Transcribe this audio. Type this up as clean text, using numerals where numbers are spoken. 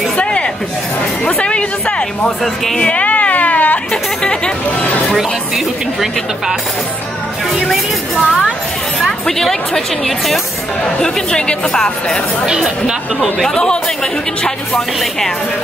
Say it. Well, say what you just said. Mimosas game. Yeah. We're going to see who can drink it the fastest. Do you ladies vlog? We do Twitch and YouTube. Who can drink it the fastest? Not the whole thing. Not the whole thing, but who can chug as long as they can.